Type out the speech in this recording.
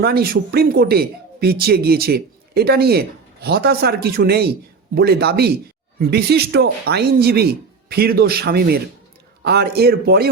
শুনানি সুপ্রিম কোর্টে পিছিয়ে গিয়েছে। এটা নিয়ে হতাশার কিছু নেই বলে দাবি বিশিষ্ট আইনজীবী ফিরদৌস শামীমের। আর এরপরই।